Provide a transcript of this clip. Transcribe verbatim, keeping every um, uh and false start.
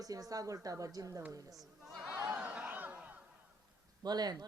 ছাগলটা আবার জিন্দা হয়ে গেছে। বলেন।